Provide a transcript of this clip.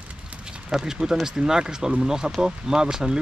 Κάποιες που ήταν στην άκρη στο αλουμινόχαρτο μαύρισαν λίγο.